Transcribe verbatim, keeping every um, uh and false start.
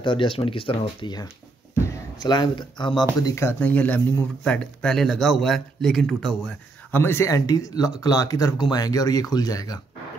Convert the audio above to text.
Adjustment किस तरह होती है। चलाएं, हम आपको दिखाते हैं। ये लेवलिंग पैड पहले लगा हुआ है लेकिन टूटा हुआ है। हम इसे एंटी क्लॉक की तरफ घुमाएंगे और ये खुल जाएगा।